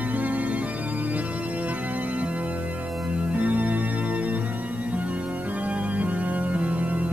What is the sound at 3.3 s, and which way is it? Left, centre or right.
Organ, right.